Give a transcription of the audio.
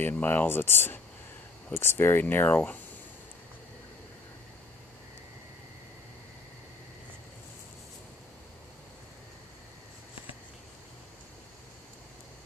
Miles, it looks very narrow.